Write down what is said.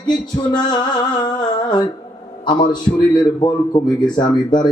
কিচ্ছু নাই, আমার শরীরের বল কমে গেছে, আমি দাঁড়াই।